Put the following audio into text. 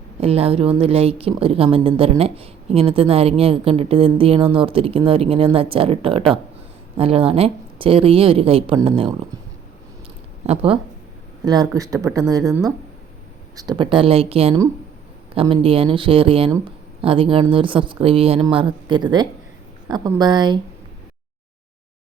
എല്ലാവരും ഒന്ന് ലൈക്കും ഒരു കമൻറ്റും തരണേ. ഇങ്ങനത്തെ നാരങ്ങയൊക്കെ കണ്ടിട്ട് ഇത് എന്ത് ചെയ്യണമെന്ന് ഓർത്തിരിക്കുന്നവരിങ്ങനെ ഒന്ന് അച്ചാറിട്ടോ കേട്ടോ, നല്ലതാണേ. ചെറിയ ഒരു കയ്പുണ്ടെന്നേ ഉള്ളൂ. അപ്പോൾ എല്ലാവർക്കും ഇഷ്ടപ്പെട്ടെന്ന് കരുതുന്നു. ഇഷ്ടപ്പെട്ടാൽ ലൈക്ക് ചെയ്യാനും കമൻറ്റ് ചെയ്യാനും ഷെയർ ചെയ്യാനും ആദ്യം കാണുന്നവർ സബ്സ്ക്രൈബ് ചെയ്യാനും മറക്കരുത്. അപ്പം ബായ്.